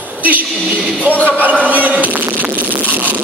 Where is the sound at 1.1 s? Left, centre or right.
Left.